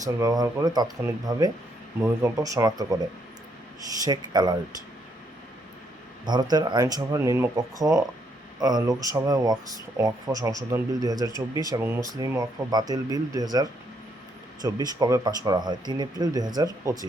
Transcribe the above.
ব্যবহার করে তাৎক্ষণিকভাবে ভূমিকম্প শনাক্ত করে? Shake alert. ভারতের আইনসভার নিম্নকক্ষ লোকসভায় ওয়াকফ সংশোধন বিল 2024 এবং মুসলিম ওয়াকফ বাতিল বিল 2024 কবে পাশ করা হয়? 3 এপ্রিল 2025।